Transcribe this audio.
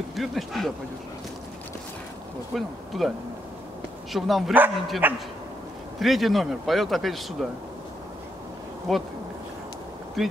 Вперед, значит, туда пойдешь. Вот, понял? Туда. Чтобы нам время не тянуть. Третий номер пойдет опять сюда. Вот.